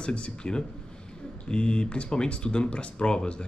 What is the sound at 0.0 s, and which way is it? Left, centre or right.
Speech, left.